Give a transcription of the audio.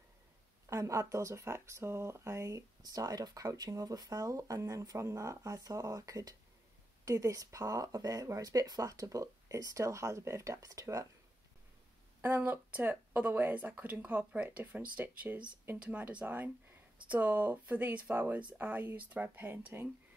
add those effects. So I started off couching over felt, and then from that I thought, oh, I could do this part of it where it's a bit flatter but it still has a bit of depth to it. And then looked at other ways I could incorporate different stitches into my design. So for these flowers I used thread painting.